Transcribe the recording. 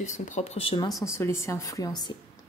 Son propre chemin sans se laisser influencer.